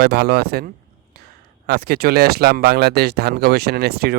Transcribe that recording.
সবাই ভালো আছেন। আজকে চলে আসলাম বাংলাদেশ ধান গবেষণা ইনস্টিটিউট।